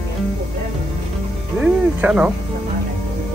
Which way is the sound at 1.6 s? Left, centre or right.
Centre.